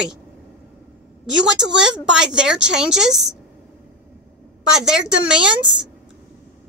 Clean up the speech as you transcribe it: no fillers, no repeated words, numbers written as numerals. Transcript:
You want to live by their changes? By their demands?